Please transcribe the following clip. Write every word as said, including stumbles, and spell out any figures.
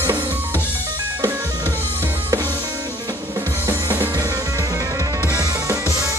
(no speech)